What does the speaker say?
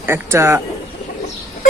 একটা।